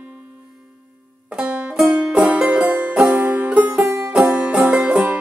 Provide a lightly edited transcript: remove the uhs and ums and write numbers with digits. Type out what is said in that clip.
(no speech)